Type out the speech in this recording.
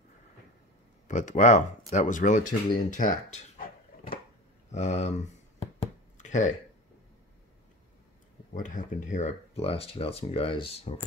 But wow, that was relatively intact. Okay. What happened here? I blasted out some guys.